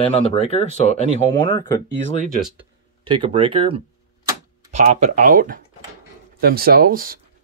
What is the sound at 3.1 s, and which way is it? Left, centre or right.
Speech, right.